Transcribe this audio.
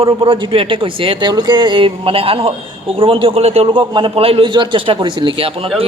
ওপৰত যিটো এটেক হৈছে, তেওঁলোকে এই মানে আন উগ্ৰপন্থীসকলে তেওঁলোকক মানে পলাই লৈ যোৱাৰ চেষ্টা কৰিছিল নেকি? আপোনাক?